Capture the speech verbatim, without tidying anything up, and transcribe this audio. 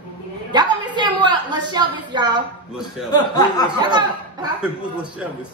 Y'all gonna be seeing more LaShelvis, y'all. LaShelvis. Who's LaShelvis? Who's LaShelvis?